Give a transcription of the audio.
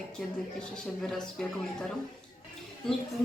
Kiedy pisze się wyraz wielką literą? Nikt.